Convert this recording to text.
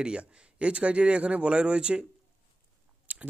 Age criteria এখানে বলাই রয়েছে।